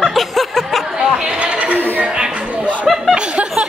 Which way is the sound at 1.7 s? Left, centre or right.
Right.